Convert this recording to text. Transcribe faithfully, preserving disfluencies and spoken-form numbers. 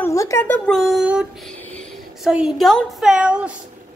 Look at the road so you don't fail.